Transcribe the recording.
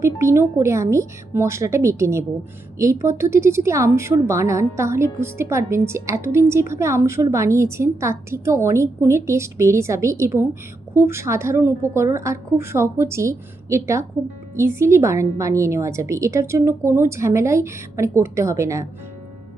পিনো করে আমি মশলাটা বেটে নেব। এই পদ্ধতিতে যদি আমশোল বানান তাহলে বুঝতে পারবেন যে এতদিন যেভাবে আমশোল বানিয়েছেন তার থেকে অনেক গুণে টেস্ট বেড়ে যাবে এবং খুব সাধারণ উপকরণ আর খুব সহজেই এটা খুব ইজিলি বানিয়ে নেওয়া যাবে। এটার জন্য কোনো ঝামেলাই করতে হবে না।